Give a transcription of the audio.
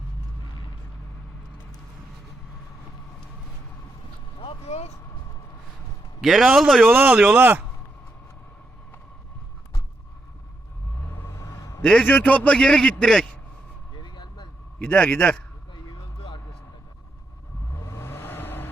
Ne yapıyoruz? Geri al da yola al yola. Direksiyonu topla geri git direkt. Geri gelmez. Gider gider. Burada yığıldı arkasında.